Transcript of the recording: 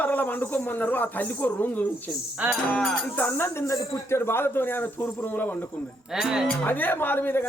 వండుకోమన్నారు. ఆ తల్లికో రూమ్ చూపించింది. ఇంత అన్నం తిన్నది పుట్టాడు బాధతోనే ఆమె తూర్పు రూములో వండుకుంది. అదే మాల మీద.